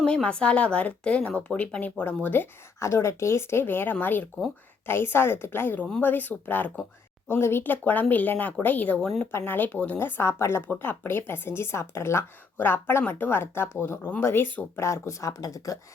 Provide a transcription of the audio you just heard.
மசாலா வறுத்து நம்ம பொடி பண்ணி போடும்போது அதோட டேஸ்ட்டே வேறு மாதிரி இருக்கும். தயிர் சாதத்துக்கெலாம் இது ரொம்பவே சூப்பராக இருக்கும். உங்கள் வீட்டில் குழம்பு இல்லைனா கூட இதை ஒன்று பண்ணாலே போதுங்க. சாப்பாடில் போட்டு அப்படியே பிசைஞ்சு சாப்பிட்றலாம். ஒரு அப்பளம் மட்டும் வறுத்தா போதும், ரொம்பவே சூப்பராக இருக்கும் சாப்பிட்றதுக்கு.